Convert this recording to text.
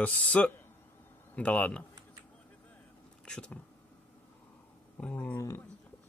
С... Да ладно. Что там?